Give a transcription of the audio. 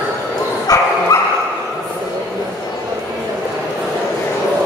(no speech)